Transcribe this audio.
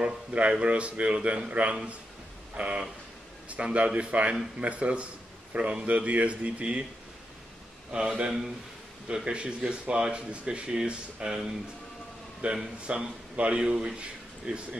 Drivers will then run standard defined methods from the DSDT. Then the caches gets flushed, these caches, and then some value which is